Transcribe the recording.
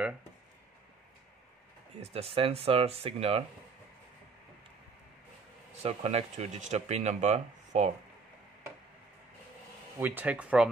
Is the sensor signal. So connect to digital pin number 4. We take from